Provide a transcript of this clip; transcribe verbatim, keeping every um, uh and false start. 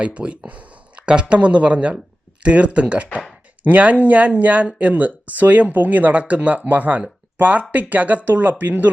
പോയി. കഷ്ടമെന്ന് പറഞ്ഞാൽ തീർത്തും കഷ്ടം. ഞാൻ ഞാൻ ഞാൻ എന്ന് സ്വയം പൊങ്ങി നടക്കുന്ന മഹാൻ പാർട്ടിക്കകത്തുള്ള പിന്തുണ.